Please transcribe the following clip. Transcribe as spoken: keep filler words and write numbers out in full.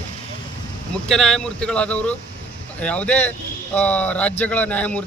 ಮುಖ್ಯ ನ್ಯಾಯಮೂರ್ತಿಗಳಾದವರು ಯಾವುದೇ ಆ, ರಾಜ್ಯಗಳ ನ್ಯಾಯಮೂರ್ತಿ.